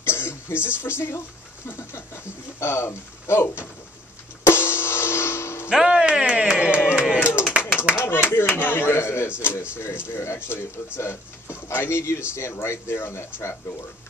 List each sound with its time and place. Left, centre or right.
0.0 s throat clearing: left
0.6 s speech: right
0.8 s speech: left
4.5 s music: left
5.7 s a sound: centre
7.9 s speech: left